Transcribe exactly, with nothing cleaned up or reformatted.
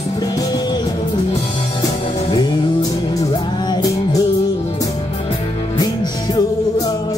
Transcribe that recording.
Little Red Riding Hood, you sure are.